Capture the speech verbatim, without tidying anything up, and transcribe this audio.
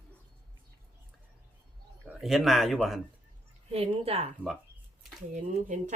เห็นหน้าอยู่บ่หั่น เห็นจ้ะ บ่ เห็นเห็น